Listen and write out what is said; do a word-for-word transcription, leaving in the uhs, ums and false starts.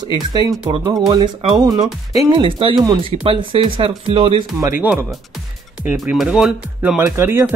Stein por dos goles a uno en el Estadio Municipal César Flores Marigorda. El primer gol lo marcaría